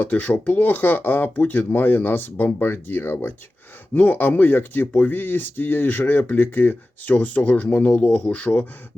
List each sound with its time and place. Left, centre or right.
0.0 s speech: left
3.9 s speech: left